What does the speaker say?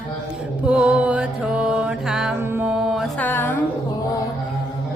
Buddho dhammo saṅgho.